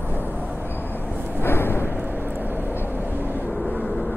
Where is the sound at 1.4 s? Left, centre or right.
Left.